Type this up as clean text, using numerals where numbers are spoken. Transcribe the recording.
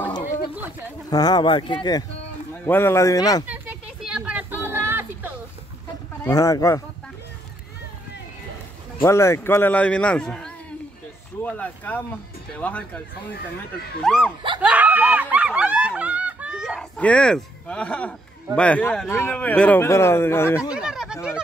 Ajá, va, ¿qué? ¿Cuál es la adivinanza? Para todas y todos. Ajá, ¿cuál? ¿Cuál es la adivinanza? Te suba a la cama, te baja el calzón y te mete el cullón. ¿Qué es? Vaya. Pero.